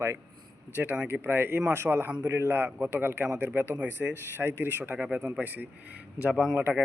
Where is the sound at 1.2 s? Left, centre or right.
Right.